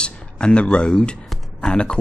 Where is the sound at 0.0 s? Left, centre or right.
Left.